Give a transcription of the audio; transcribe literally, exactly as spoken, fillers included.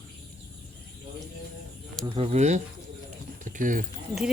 এভাবে থেকে। ধীরে।